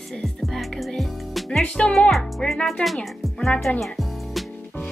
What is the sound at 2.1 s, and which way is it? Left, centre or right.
Speech, centre.